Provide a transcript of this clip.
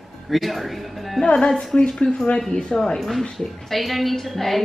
Greaseproof? No, that's greaseproof already. It's all right, it won't stick. So you don't need to put any.